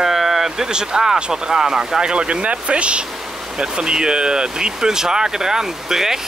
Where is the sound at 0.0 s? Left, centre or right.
Centre.